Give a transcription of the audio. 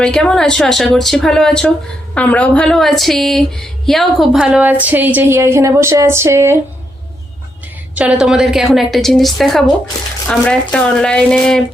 কেমন আছো? আশা করছি ভালো আছো। আমরাও ভালো আছি। হিয়াও খুব ভালো আছে। এই যে হিয়া এখানে বসে আছে। চলো তোমাদেরকে এখন একটা জিনিস দেখাবো। আমরা একটা অনলাইনে